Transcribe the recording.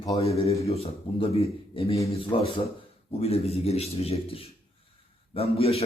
Paye verebiliyorsak, bunda bir emeğimiz varsa bu bile bizi geliştirecektir. Ben bu yaşa